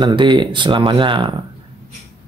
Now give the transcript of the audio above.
Nanti selamanya.